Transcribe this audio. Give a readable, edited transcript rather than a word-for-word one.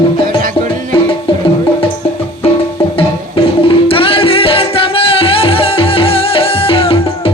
রাগ করে নাকি? কালিয়া।